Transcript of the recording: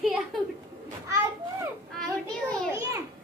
Out ही हुई है।